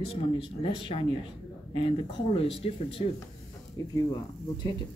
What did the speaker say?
This one is less shinier, and the color is different too if you rotate it.